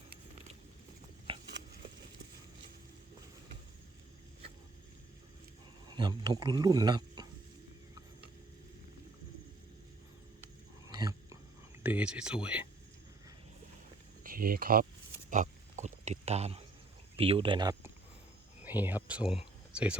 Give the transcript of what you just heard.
นะครับนกรุ่นๆนะครับ นี่ครับ เดือยสวยๆ โอเคครับปักกดติดตาม ปิยุด้วยนะครับ นี่ครับทรงส